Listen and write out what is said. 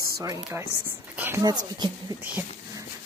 Sorry guys. Okay, let's begin with here.